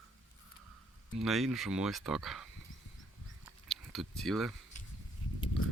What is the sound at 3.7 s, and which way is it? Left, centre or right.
Speech, centre.